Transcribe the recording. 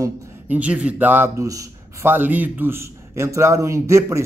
endividados, falidos, entraram em depressão.